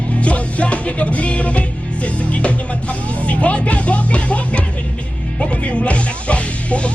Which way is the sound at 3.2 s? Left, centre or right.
Left.